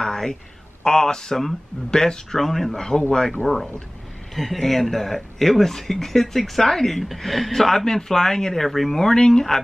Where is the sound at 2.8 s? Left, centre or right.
Centre.